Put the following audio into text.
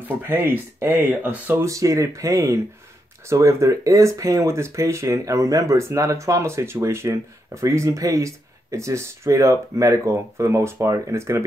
For PASTE, A, associated pain. So if there is pain with this patient, and remember it's not a trauma situation, if we're using PASTE, it's just straight up medical for the most part, and it's going to be